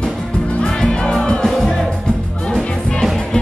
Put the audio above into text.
¿Por qué? Porque sé que